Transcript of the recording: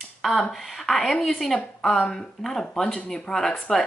I am using not a bunch of new products, but